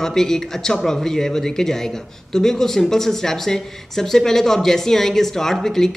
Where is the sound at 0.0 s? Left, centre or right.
Centre.